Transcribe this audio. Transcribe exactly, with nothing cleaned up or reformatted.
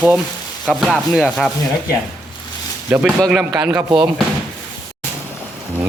ผมกับลาบเนื้อครับ เนี่ยแล้วแก่น เดี๋ยวไปเบิ้งน้ำกันครับผม